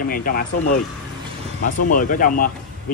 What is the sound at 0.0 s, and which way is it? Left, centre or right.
Speech, left.